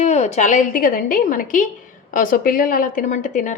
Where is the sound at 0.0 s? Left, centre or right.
Left.